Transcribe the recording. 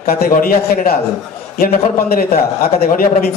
Categoría general. Y el mejor pandereta a categoría provincial.